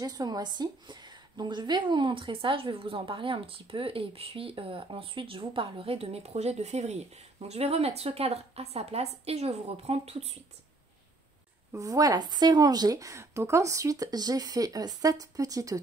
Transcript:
Ce mois-ci. Donc je vais vous montrer ça, je vais vous en parler un petit peu et puis ensuite je vous parlerai de mes projets de février. Donc je vais remettre ce cadre à sa place et je vous reprends tout de suite. Voilà, c'est rangé. Donc ensuite j'ai fait cette petite